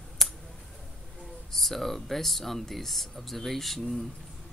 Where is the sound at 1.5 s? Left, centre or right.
Centre.